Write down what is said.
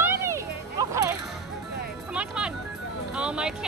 Okay. Come on, come on. Oh my.